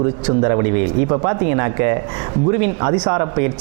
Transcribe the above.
சுந்தர வடிவேல். இப்போ பார்த்தீங்கன்னாக்க குருவின் அதிசார பயிற்சி.